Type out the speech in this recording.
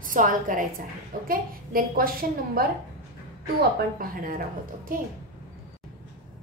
Solve करायचं आहे. Okay, then question number 2 आपण पाहणार आहोत. ओके.